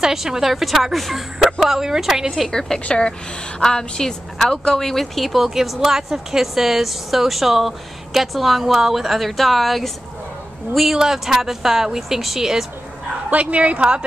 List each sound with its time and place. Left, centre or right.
0.0 s speech: centre
2.8 s a woman's voice: left; by 11.0 s centre
11.0 s speech: centre
13.3 s speech: right